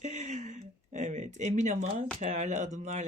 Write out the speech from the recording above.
Evet, emin ama kararlı adımlarla.